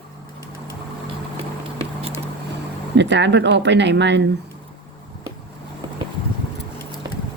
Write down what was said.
อาจารย์เพิ่นออกไปไหนมัน